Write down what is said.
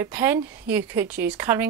Pen, you could use colouring